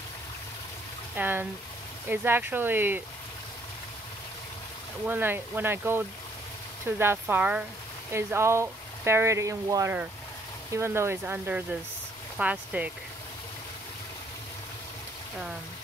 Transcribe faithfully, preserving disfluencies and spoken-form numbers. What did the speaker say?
And it's actually, when I when I go to that far, it's all buried in water, even though it's under this plastic um,